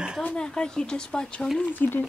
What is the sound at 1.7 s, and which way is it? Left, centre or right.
Speech, left.